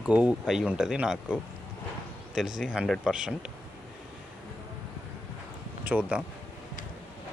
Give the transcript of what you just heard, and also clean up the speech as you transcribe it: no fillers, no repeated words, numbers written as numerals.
గోవు అయి ఉంటుంది నాకు తెలిసి 100%. చూద్దాం.